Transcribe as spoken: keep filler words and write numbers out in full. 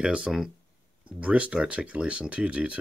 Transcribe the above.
He has some wrist articulation too due to